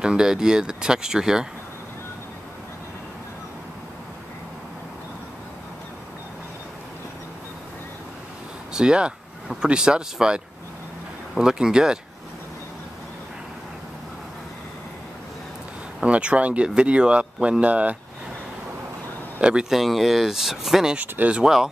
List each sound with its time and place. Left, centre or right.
0.0 s speech: centre
8.7 s speech: centre
16.1 s speech: right
19.7 s speech: centre
21.0 s speech: right